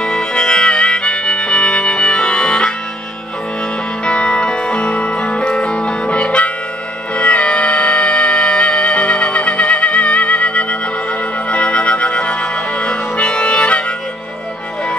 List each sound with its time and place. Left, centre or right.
0.0 s harmonica: centre
4.0 s music: centre